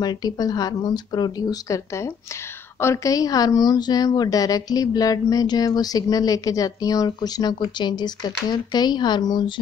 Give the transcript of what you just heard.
Multiple hormones produce करता है और कई हार्मोन्स जो हैं वो डायरेक्टली ब्लड में जो है वो सिग्नल लेके जाती हैं और कुछ ना कुछ चेंजेस करती हैं, और कई हार्मोन्स।